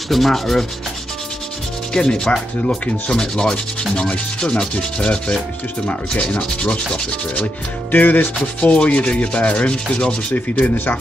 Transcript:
Just a matter of getting it back to looking something like nice. Doesn't have to be perfect, it's just a matter of getting that rust off it really. Do this before you do your bearing, because obviously if you're doing this